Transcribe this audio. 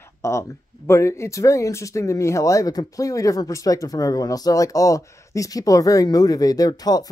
But it's very interesting to me how I have a completely different perspective from everyone else. They're like, oh, these people are very motivated. They're taught